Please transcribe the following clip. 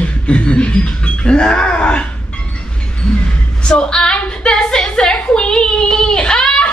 So I'm the scissor queen.